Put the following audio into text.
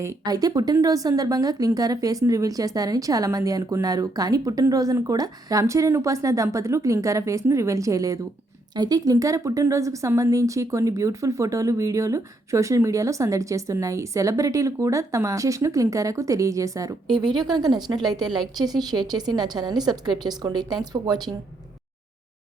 అయితే పుట్టినరోజు సందర్భంగా క్లింకారా ఫేస్ను రివీల్ చేస్తారని చాలా మంది అనుకున్నారు. కానీ పుట్టినరోజును కూడా రామ్ చరణ్, ఉపాసన దంపతులు క్లింకారా ఫేస్ను రివీల్ చేయలేదు. అయితే క్లింకారా పుట్టినరోజుకు సంబంధించి కొన్ని బ్యూటిఫుల్ ఫోటోలు, వీడియోలు సోషల్ మీడియాలో సందడి చేస్తున్నాయి. సెలబ్రిటీలు కూడా తమ విషెస్ను క్లింకారాకు తెలియజేశారు. ఈ వీడియో కనుక నచ్చినట్లయితే లైక్ చేసి, షేర్ చేసి నా ఛానల్ని సబ్స్క్రైబ్ చేసుకోండి. Thanks for watching.